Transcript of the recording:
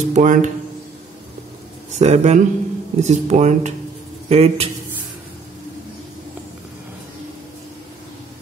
0.7, this is 0.8.